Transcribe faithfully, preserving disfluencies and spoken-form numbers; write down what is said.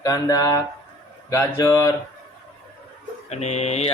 કાંદા, ગાજર અને.